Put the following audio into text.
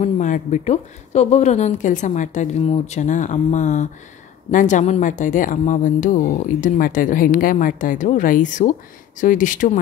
ಮಾಡಿಬಿಟ್ಟು, ಸೊ ಒಬ್ಬೊಬ್ರು ಒಂದೊಂದು ಕೆಲಸ ಮಾಡ್ತಾಯಿದ್ವಿ ಮೂರು ಜನ. ಅಮ್ಮ, ನಾನು ಜಾಮೂನ್ ಮಾಡ್ತಾಯಿದ್ದೆ, ಅಮ್ಮ ಬಂದು ಇದನ್ನು ಮಾಡ್ತಾಯಿದ್ರು, ಹೆಣ್ಗಾಯಿ ಮಾಡ್ತಾಯಿದ್ರು, ರೈಸು. ಸೊ ಇದಿಷ್ಟು.